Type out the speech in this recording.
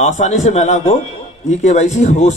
आसानी से महिला को eKYC हो।